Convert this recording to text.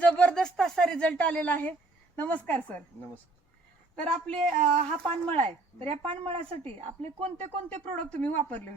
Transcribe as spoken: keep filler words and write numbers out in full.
जबरदस्त असा रिझल्ट आलेला आहे. नमस्कार सर. नमस्कार. तर आपले अं, हा पानमळा आहे, तर या पानमळ्यासाठी आपले कोणते कोणते प्रोडक्ट तुम्ही वापरले?